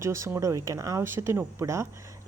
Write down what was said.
ജ്യൂസും കൂടെ ഒഴിക്കണം. ആവശ്യത്തിന് ഉപ്പിടുക.